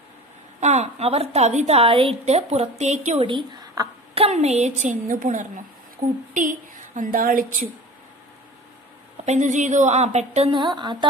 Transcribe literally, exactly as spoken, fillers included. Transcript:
ആ അവർ തവി താഴെയിട്ട് പുറത്തേക്കോടി അക്കമ്മയെ ചെന്നു പുണർന്നു. കുട്ടി അന്താളിച്ചു. അപ്പൊ എന്ത് ചെയ്തു? ആ പെട്ടെന്ന് ആ.